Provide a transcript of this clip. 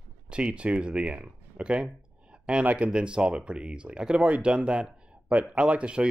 T2 to the n, okay? And I can then solve it pretty easily. I could have already done that, but I like to show you.